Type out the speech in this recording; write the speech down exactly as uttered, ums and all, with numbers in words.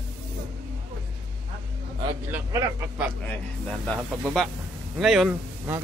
Agilang malakpakpak. Eh, dahan-dahan pagbaba. Ngayon, mga